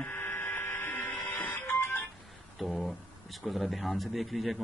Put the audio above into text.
तो इसको ज़रा ध्यान से देख लीजिएगा।